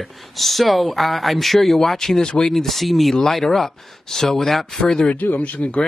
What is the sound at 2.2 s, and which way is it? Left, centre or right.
Speech, centre.